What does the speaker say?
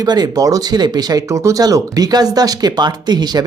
পরিবারের বড় ছেলে পেশায় টোটো চালক বিকাশ দাসকে প্রার্থী হিসেবে।